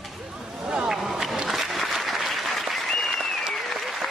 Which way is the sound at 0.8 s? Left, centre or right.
Centre.